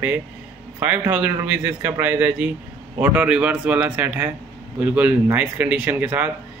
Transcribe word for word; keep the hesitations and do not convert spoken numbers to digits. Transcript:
पे five thousand rupees इसका price है जी। ऑटो रिवर्स वाला सेट है, बिल्कुल नाइस कंडीशन के साथ।